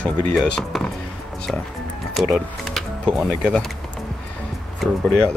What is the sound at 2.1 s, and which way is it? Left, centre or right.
Music, centre.